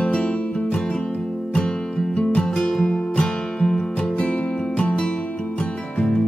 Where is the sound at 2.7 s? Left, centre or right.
Centre.